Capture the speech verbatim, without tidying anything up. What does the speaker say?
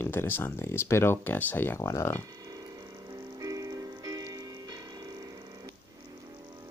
Interesante y espero que os haya guardado.